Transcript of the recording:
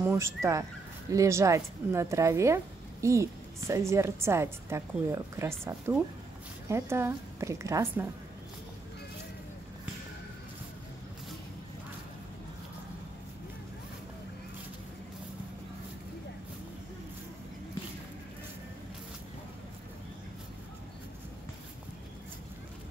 Что лежать на траве и созерцать такую красоту — это прекрасно.